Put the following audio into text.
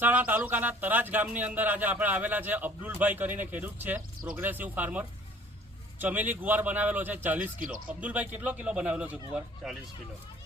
મહેસાણા તાલુકાના તરાજ ગામની અંદર આજે આપણે આવેલા છે. અબ્દુલભાઈ કરીને ખેડૂત છે, પ્રોગ્રેસિવ ફાર્મર. ચમેલી ગુવાર બનાવેલો છે 40 કિલો. અબ્દુલભાઈ, કેટલો કિલો બનાવેલો છે ગુવાર? 40 કિલો.